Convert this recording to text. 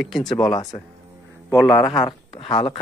Ikkinchi bolasi. Bolalari hali.